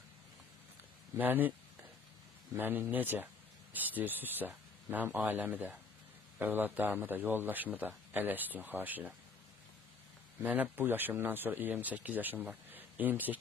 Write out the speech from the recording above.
Məni necə istəyirsinizsə, mənim ailəmi də, övladlarımı da, yoldaşımı da elə istəyin, xahiş edirəm. Mənə bu yaşımdan sonra 28 yaşım var. 28.